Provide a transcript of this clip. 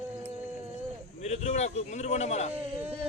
మీరిద్దరు కూడా ముందు పోండి మళ్ళా.